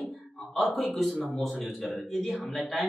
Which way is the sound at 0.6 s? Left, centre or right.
Centre.